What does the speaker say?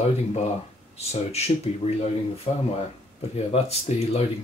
Loading bar, so it should be reloading the firmware. But yeah, that's the loading.